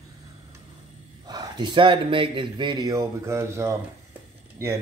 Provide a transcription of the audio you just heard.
Decided to make this video because, yeah,